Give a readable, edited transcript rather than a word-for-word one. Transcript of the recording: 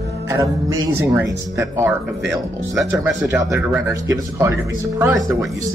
At amazing rates that are available. So that's our message out there to renters. Give us a call. You're going to be surprised at what you see.